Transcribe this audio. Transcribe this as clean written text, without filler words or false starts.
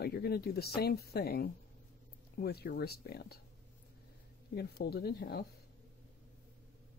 You're going to do the same thing with your wristband. You're going to fold it in half.